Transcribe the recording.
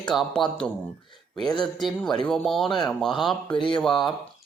காப்பாற்றும். வேதத்தின் வடிவமான மகா பெரியவா.